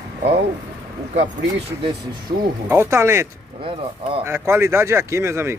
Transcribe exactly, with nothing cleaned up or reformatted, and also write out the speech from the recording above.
Ó o, o capricho desse churro. Olha o talento. Tá vendo? Ó. A qualidade é aqui, meus amigos.